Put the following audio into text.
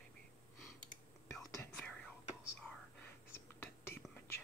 Maybe. Built-in variables are deep magenta.